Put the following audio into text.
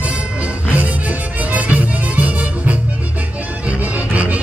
(no speech)